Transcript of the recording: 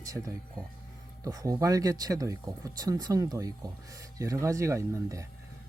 개체도 있고 또 후발 개체도 있고 후천성도 있고 여러 가지가 있는데.